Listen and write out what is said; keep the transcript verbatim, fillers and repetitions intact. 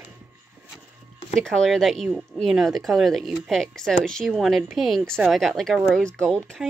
The color that you, you know, the color that you pick. So she wanted pink, so I got like a rose gold kind.